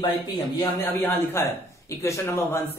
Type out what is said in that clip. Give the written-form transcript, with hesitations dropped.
by PM, ये हमने अभी यहां लिखा है इक्वेशन नंबर 1 से।